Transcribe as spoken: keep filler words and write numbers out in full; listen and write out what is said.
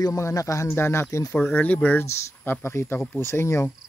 Yung mga nakahanda natin for early birds, papakita ko po sa inyo.